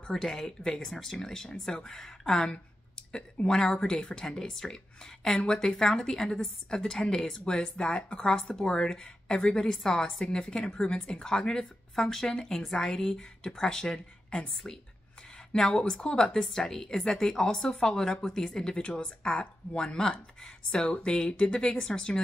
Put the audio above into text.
Per day vagus nerve stimulation. So 1 hour per day for 10 days straight. And what they found at the end of the 10 days was that across the board, everybody saw significant improvements in cognitive function, anxiety, depression, and sleep. Now, what was cool about this study is that they also followed up with these individuals at 1 month. So they did the vagus nerve stimulation.